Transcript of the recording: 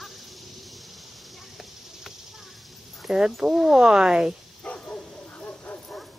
Good boy.